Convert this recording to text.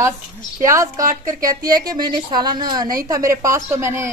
प्याज काट कर कहती है कि मैंने सालन नहीं था मेरे पास तो मैंने।